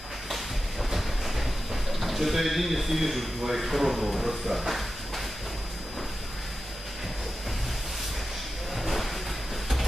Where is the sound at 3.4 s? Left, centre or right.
Centre.